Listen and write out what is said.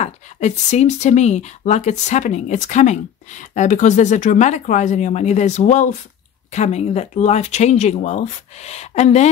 It seems to me like it's happening, it's coming, because there's a dramatic rise in your money. There's wealth coming, that life-changing wealth. And then